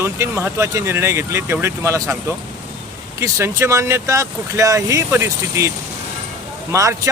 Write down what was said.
दोन तीन महत्त्वाचे निर्णय घेतले, तेवढे तुम्हाला सांगतो की संच मान्यता कुठल्याही परिस्थितीत मार्चच्या.